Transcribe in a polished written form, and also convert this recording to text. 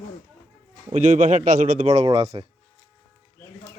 ওই যে ওই পাশে একটা আছে, ওটাতে বড় বড় আছে।